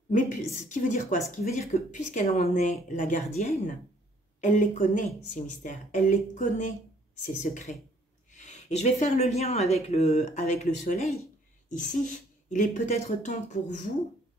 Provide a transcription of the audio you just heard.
Mais ce qui veut dire quoi? Ce qui veut dire que puisqu'elle en est la gardienne, elle les connaît, ces mystères, elle les connaît, ces secrets. Et je vais faire le lien avec le soleil. Ici, il est peut-être temps pour vous.